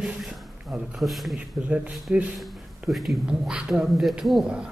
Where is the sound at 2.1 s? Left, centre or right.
Centre.